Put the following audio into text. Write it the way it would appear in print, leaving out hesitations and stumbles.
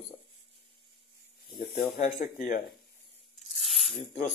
Ainda tem o resto aqui, ó. Ele trouxe.